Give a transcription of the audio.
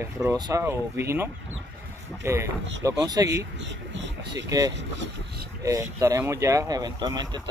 Rosa o vino. Lo conseguí, así que estaremos ya eventualmente.